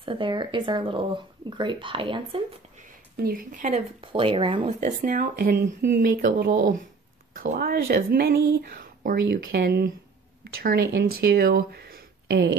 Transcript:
So there is our little grape hyacinth. And you can kind of play around with this now and make a little collage of many, or you can turn it into a